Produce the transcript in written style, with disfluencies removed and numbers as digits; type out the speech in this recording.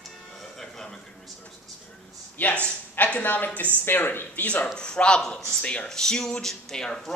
Economic and resource disparities. Yes, economic disparity. These are problems. They are huge, they are broad.